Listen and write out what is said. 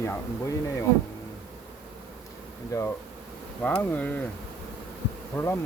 안 보이네요. 이제 왕을 볼라면.